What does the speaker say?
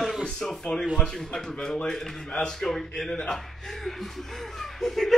It was so funny watching him hyperventilate and the mask going in and out.